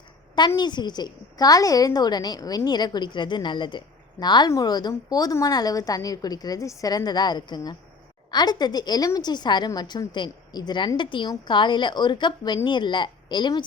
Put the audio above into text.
தண்ணீர் சிகிச்சை. காலை எழுந்த உடனே வெந்நீரை குடிக்கிறது நல்லது. நாள் முழுவதும் போதுமான அளவு தண்ணீர் குடிக்கிறது சிறந்ததாக இருக்குங்க. அடுத்தது எலுமிச்சை சாறு மற்றும் தேன். இது ரெண்டுத்தையும் காலையில் ஒரு கப் வெந்நீரில் எலுமிச்சை.